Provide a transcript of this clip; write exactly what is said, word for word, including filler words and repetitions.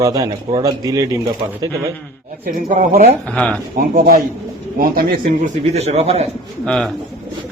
দেয় না, কোড়াটা দিলে ডিমটা পারবে, তাই তো ভাই? অ্যাক্সিডেন্ট করার পরে হ্যাঁ। অঙ্ক ভাই, আমি অ্যাক্সিডেন্ট করছি বিদেশের ব্যাপারে। হ্যাঁ।